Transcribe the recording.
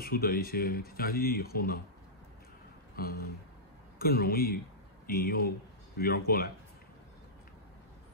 殊的一些添加剂以后呢，更容易引诱鱼儿过来。